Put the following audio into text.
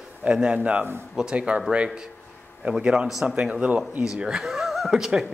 And then we'll take our break and we'll get on to something a little easier. Okay.